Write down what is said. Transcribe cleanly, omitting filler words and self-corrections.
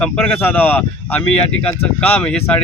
संपर्क साधावा. आम्ही या ठिकाणचं काम हे साडे.